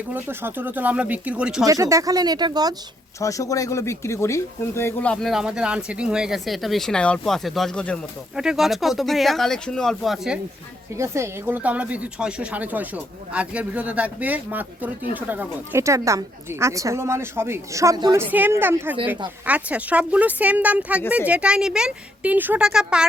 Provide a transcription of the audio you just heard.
এগুলো তো সচরাচর আমরা বিক্রি করি 600। যেটা দেখালেন এটা গজ? 600 করে এগুলো বিক্রি করি, কিন্তু এগুলো আপনার আমাদের আনসেটিং হয়ে গেছে, এটা বেশি নাই, অল্প আছে 10 গজের মতো। ওটা গজ কত ভাইয়া? কালেকশন অল্প আছে, ঠিক আছে। এগুলো তো আমরা বিক্রি 600, 650। আজকের ভিডিওতে থাকবে মাত্র 300 টাকা গজ। এটার দাম? আচ্ছা, এগুলো মানে সবই সবগুলো সেম দাম থাকবে। আচ্ছা, সবগুলো সেম দাম থাকবে, যেটাই নেবেন 300 টাকা পার।